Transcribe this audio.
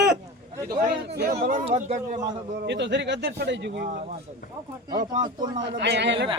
એ તો જરીક અધર ચડાઈ ગયું. હવે પાંચ પુલના.